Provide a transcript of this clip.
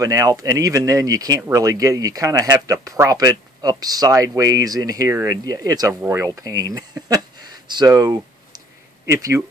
And out, and even then you can't really get it. You kind of have to prop it up sideways in here, and yeah, it's a royal pain. So if you